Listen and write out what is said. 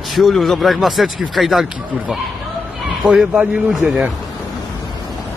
Ciulu, za brak maseczki w kajdanki, kurwa. Pojebani ludzie, nie?